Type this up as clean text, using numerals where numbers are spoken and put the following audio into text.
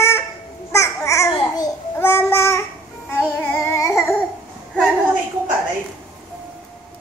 Mama. 開波氣功啊你！